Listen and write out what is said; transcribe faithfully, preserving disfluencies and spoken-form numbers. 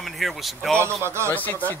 In here with some dogs. But see, see.